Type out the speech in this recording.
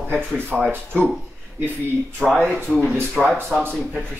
Petrified too. If we try to describe something.